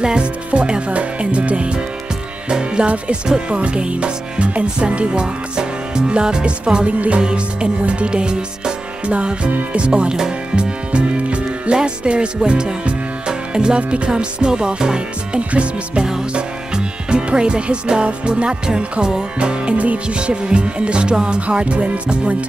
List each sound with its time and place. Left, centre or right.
0.0 s speech: right
2.5 s music: right
3.3 s speech: right
9.5 s speech: right
9.8 s speech: right
10.1 s music: centre
15.5 s speech: right
16.3 s music: right
20.2 s speech: right